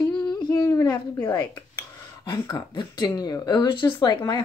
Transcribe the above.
He didn't even have to be like, I'm convicting you. It was just like my